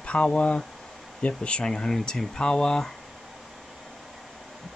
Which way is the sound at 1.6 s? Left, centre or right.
Centre.